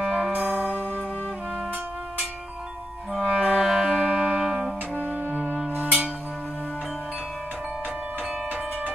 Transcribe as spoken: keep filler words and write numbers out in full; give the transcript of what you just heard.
(no speech)